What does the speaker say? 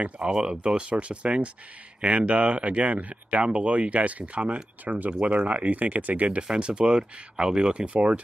All of those sorts of things. And again, down below, you guys can comment in terms of whether or not you think it's a good defensive load. I will be looking forward to